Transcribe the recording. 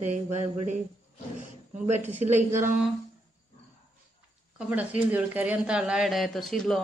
एक बार बड़े बैठी सिलाई करो, कपड़ा सील जोड़ कर अंतर लायड़ा है तो सिलो।